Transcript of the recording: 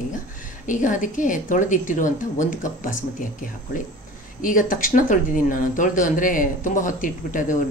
ಈಗ ಅದಕ್ಕೆ ತೊಳೆದಿಟ್ಟಿರುವಂಥ 1 ಕಪ್ ಬಾಸ್ಮತಿ ಅಕ್ಕಿ ಹಾಕ್ಕೊಳ್ಳಿ. ಈಗ ತಕ್ಷಣ ತೊಳೆದಿದ್ದೀನಿ ನಾನು. ತೊಳೆದು ಅಂದರೆ ತುಂಬ ಹೊತ್ತಿಟ್ಬಿಟ್ಟು ಅದು.